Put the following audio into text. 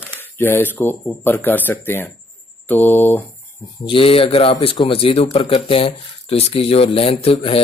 जो है इसको ऊपर कर सकते हैं। तो ये अगर आप इसको मज़ीद ऊपर करते हैं तो इसकी जो लेंथ है।